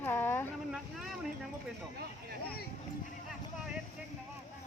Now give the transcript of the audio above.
คะ มันหนักนะมันเห็นยังไม่เป็นหรอก